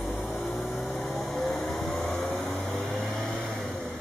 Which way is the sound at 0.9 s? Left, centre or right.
Centre.